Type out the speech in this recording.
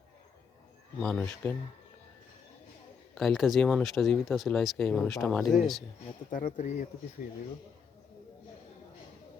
মানুষ কেন? কালকে যে মানুষটা জীবিত ছিল, আজকে এই মানুষটা মাটির নিচে। এত তাড়াতাড়ি এত কিছু হয়ে যাবে।